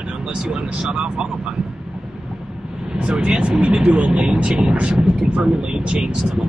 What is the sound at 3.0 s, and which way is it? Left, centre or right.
Speech, right.